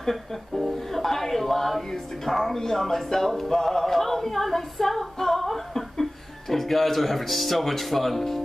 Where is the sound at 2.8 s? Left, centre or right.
Centre.